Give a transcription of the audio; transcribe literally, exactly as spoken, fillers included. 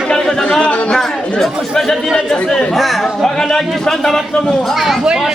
না। পুষ্পের দিন হ্যাঁ। সকালে একদিন সন্ধ্যা ভাত।